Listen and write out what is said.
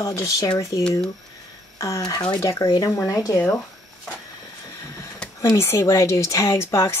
I'll just share with you how I decorate them when I do. Let me see what I do. Tags, boxes.